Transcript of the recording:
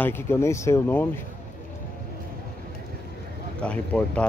Aqui que eu nem sei o nome. Carro importado.